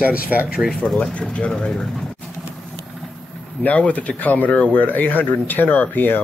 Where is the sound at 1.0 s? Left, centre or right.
Left.